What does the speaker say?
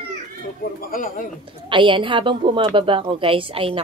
Ayan, habang bumababa ko guys, ay.